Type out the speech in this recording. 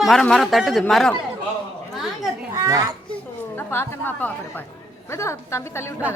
மரம் மரம் தட்டுது மரம். பார்க்கணுமா அப்பா? பாரு பாரு, மெதுவா தம்பி தள்ளி விட்டுறாத.